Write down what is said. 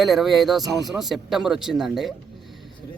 2025వ సంవత్సరం సెప్టెంబర్ వచ్చిందండి.